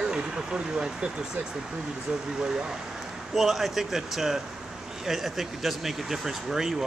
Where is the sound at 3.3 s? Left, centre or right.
Centre.